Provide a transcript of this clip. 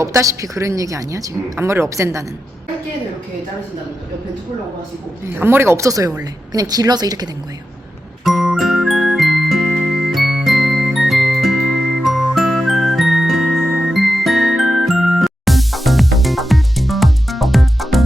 없다시피 그런 얘기 아니야 지금? 앞머리를 없앤다는. 짧게 해서 이렇게 자르신다는 거죠. 옆에 투블럭으로 하시고. 네, 앞머리가 없었어요 원래. 그냥 길러서 이렇게 된 거예요.